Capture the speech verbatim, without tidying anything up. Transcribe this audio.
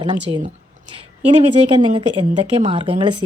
ചെയ്യുന്നു. ഇനി വിജയിക്കാൻ നിങ്ങൾക്ക് എന്തൊക്കെ മാർഗങ്ങൾ?